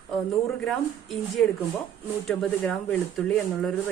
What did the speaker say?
100 gram ഇഞ്ചി എടുക്കുമ്പോൾ 150 gram വെളുത്തുള്ളി എന്നുള്ളൊരു